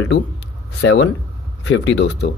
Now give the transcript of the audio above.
To 750 दोस्तों।